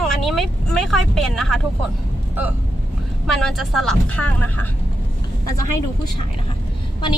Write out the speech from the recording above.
อันนี้ไม่ค่อยเป็นนะคะ ทุกคน เออ มันจะสลับข้างนะคะ เราจะให้ดูผู้ชายนะคะ วันนี้